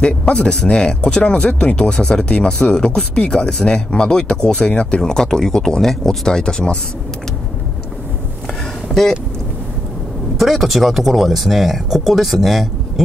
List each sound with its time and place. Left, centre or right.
0.0 s speech: left
8.9 s speech: centre
10.3 s speech: centre